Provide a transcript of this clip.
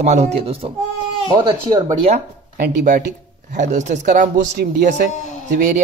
इस्तेमाल होती है दोस्तों। बहुत अच्छी और बढ़िया एंटीबायोटिक है दोस्तों। इसका नाम बूस्ट्रीम DS है। जिवेरिया।